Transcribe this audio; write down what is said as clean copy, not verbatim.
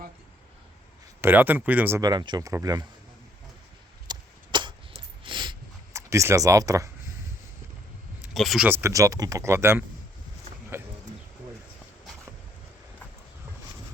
Пирятин поїдемо заберемо, в чому проблема. Післязавтра. Косуша з піджатку покладем.